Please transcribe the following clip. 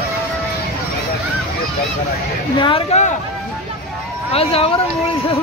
निहार का आज।